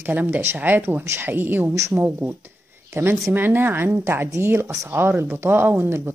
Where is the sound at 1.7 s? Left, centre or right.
Right.